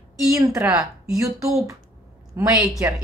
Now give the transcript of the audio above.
Интро, YouTube Maker.